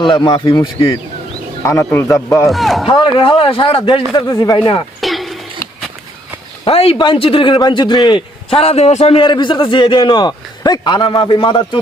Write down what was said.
মাফি মুশকিল আনাতুল জাব্বার। হালার হালার সারাটা দেশ বিচারতেছি ভাই না। এই বাঞ্চুদ্রি করে বাঞ্চুদ্রি, সারা দেশ আমি আরে বিচারতেছি এ দেন। আনা মাফি মাদার।